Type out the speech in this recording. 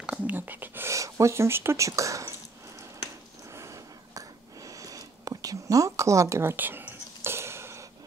У меня тут 8 штучек. Будем накладывать.